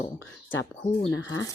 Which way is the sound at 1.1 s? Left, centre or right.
Left.